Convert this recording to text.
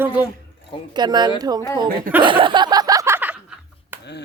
กำนันทมทม